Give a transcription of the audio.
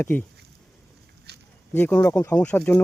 কি যে কোনো রকম সমস্যার জন্য।